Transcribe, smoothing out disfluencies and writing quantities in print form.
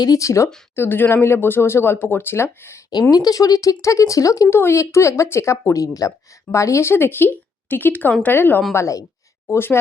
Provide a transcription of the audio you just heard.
দেরি ছিল, তো দুজনা মিলে বসে বসে গল্প করছিলাম। এমনিতে শরীর ঠিকঠাকই ছিল, কিন্তু ওই একটু একবার চেক আপ করিয়ে নিলাম। বাড়ি এসে দেখি টিকিট কাউন্টারে লম্বা লাইন। পৌষ।